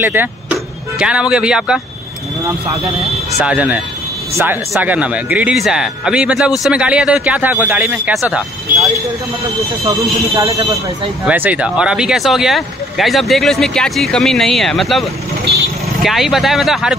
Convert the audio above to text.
लेते हैं। क्या नाम हो गया भैया आपका? मेरा नाम सागर है। साजन है, सागर नाम है। गिरिडीह से आया। अभी मतलब उस समय गाड़ी आया तो क्या था गाड़ी में, कैसा था? गाड़ी तो एकदम मतलब जैसे शोरूम से निकाले थे बस वैसा ही था। वैसा ही था। और अभी कैसा हो गया है गाइस, अब देख लो इसमें क्या चीज़ कमी नहीं है, मतलब क्या ही बताए, मतलब हर।